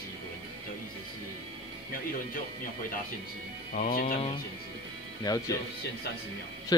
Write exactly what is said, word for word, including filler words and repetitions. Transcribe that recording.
几轮的意思是，没有一轮就没有回答限制，哦，现在没有限制，了解，就限三十秒。所以。